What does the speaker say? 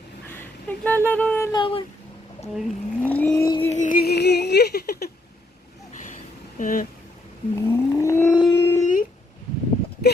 Naglalaro na lang.